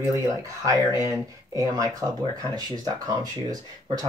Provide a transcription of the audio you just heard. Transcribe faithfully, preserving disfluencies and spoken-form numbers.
Really like higher end A M I Clubwear kind of shoes dot com shoes. We're talking